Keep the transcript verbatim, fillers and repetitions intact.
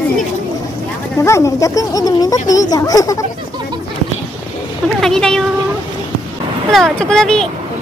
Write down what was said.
やばいね、逆に、え、でも目立っていいじゃん。鍵だよー。ほら、チョコラビ。